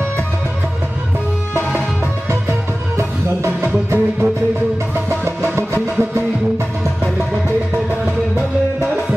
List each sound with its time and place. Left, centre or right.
3.0 s music: right